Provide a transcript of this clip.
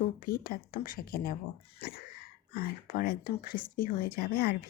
দু পিঠ একদম সেঁকে নেব। এরপর একদম ক্রিস্পি হয়ে যাবে আর।